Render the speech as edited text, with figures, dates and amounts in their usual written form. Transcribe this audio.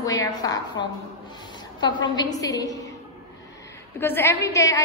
Somewhere far from Vinh City. Because every day I